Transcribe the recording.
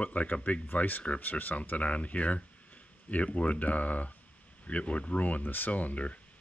Put like a big Vise Grips or something on here, it would ruin the cylinder.